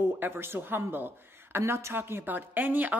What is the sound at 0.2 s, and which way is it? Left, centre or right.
Speech, right.